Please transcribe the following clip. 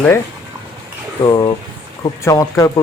তো খুব চমৎকার।